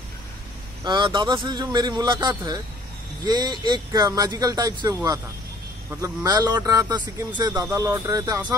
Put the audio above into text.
दादा से जो मेरी मुलाकात है ये एक मैजिकल टाइप से हुआ था। मतलब मैं लौट रहा था सिक्किम से, दादा लौट रहे थे आसाम।